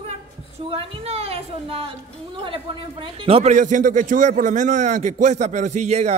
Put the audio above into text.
Sugar ni nada de eso, nada, uno se le pone enfrente. No, pero yo siento que Sugar por lo menos, aunque cuesta, pero sí llega.